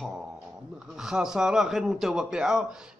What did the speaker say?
خسارة غير متوقعه.